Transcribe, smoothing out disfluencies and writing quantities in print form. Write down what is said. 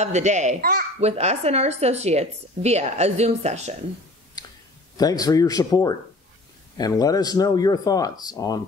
Of the day with us and our associates via a Zoom session. Thanks for your support, and let us know your thoughts on